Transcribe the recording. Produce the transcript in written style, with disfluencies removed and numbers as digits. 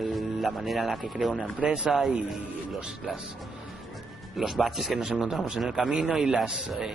La manera en la que creo una empresa y los baches que nos encontramos en el camino y las